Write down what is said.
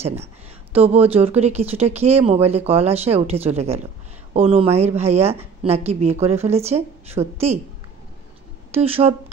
না। তবুও জোর করে কিছুটা খেয়ে মোবাইলে কল আসায় উঠে চলে গেল। অনু মাহির ভাইয়া নাকি বিয়ে করে ফেলেছে, সত্যি? তুই সব।